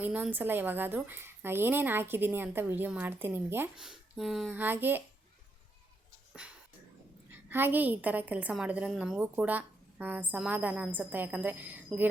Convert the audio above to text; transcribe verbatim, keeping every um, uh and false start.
ಇನ್ನೊಂದು ಸಲ ಯಾವಾಗಾದರೂ ಏನೇನು ಹಾಕಿದ್ದೀನಿ ಅಂತ ವಿಡಿಯೋ ಮಾಡ್ತೀನಿ ನಿಮಗೆ. ಹಾಗೆ ಹಾಗೆ ಈ ಥರ ಕೆಲಸ ಮಾಡೋದ್ರಿಂದ ನಮಗೂ ಕೂಡ ಸಮಾಧಾನ ಅನಿಸುತ್ತೆ. ಯಾಕಂದರೆ ಗಿಡ.